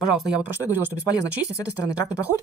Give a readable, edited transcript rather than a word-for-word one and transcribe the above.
Пожалуйста, я вот про что я говорила, что бесполезно чистить, с этой стороны трактор проходит.